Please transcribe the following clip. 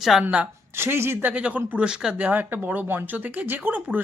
চান না, সেই জিৎদাকে যখন পুরস্কার দেওয়া হয় একটা বড় মঞ্চ থেকে, যে কোনো পুরস্কার।